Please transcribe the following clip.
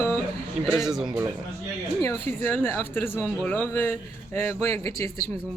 Imprezę złombolową. Nieoficjalny after złombolowy, bo jak wiecie, jesteśmy.